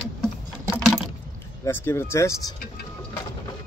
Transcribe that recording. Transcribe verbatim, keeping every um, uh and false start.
Let's give it a test.